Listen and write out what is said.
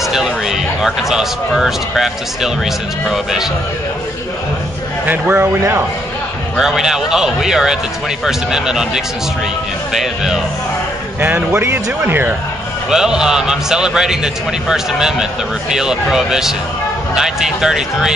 Distillery, Arkansas's first craft distillery since Prohibition. And where are we now? Where are we now? Oh, we are at the 21st Amendment on Dickson Street in Fayetteville. And what are you doing here? Well, I'm celebrating the 21st Amendment, the repeal of Prohibition. 1933,